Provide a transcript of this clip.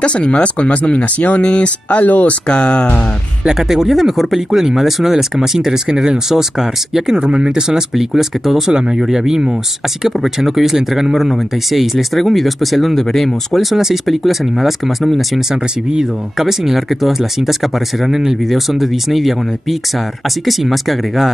Animadas con más nominaciones al Oscar. La categoría de mejor película animada es una de las que más interés genera en los Oscars, ya que normalmente son las películas que todos o la mayoría vimos. Así que aprovechando que hoy es la entrega número 96, les traigo un video especial donde veremos cuáles son las 6 películas animadas que más nominaciones han recibido. Cabe señalar que todas las cintas que aparecerán en el video son de Disney diagonal Pixar, así que sin más que agregar,